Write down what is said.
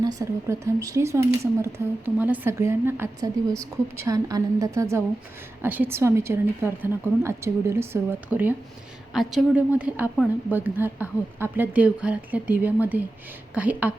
सर्वप्रथम श्री स्वामी समर्थ. तुम्हाला सगळ्यांना आजचा दिवस खूप छान आनंदाचा जावो अशीच स्वामीचरणी प्रार्थना करून आजच्या व्हिडिओला सुरुवात करूया. आजच्या व्हिडिओमध्ये आपण बघणार आहोत आपल्या देवघरातल्या दिव्यामध्ये काही.